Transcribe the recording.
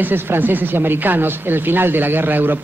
Franceses y americanos en el final de la guerra europea.